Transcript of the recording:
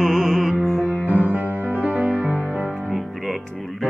Drum gratuliere.